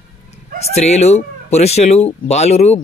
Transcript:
స్త్రీలు, పురుషులు, బాలురు,